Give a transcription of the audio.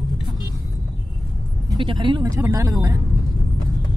यहाँ पे क्या खा रहे हैं लोग? अच्छा भंडारा लगा हुआ है।